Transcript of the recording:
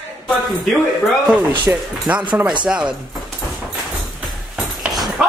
Fucking do it, bro. Holy shit. Not in front of my salad.